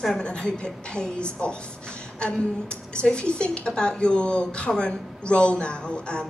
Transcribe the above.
Experiment and hope it pays off. So if you think about your current role now,